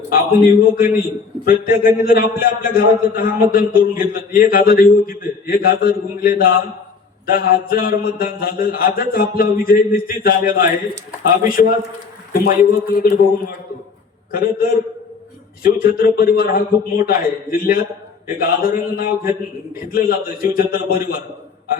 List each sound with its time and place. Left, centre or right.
0.1 s a man's voice: left
14.3 s a man's voice: left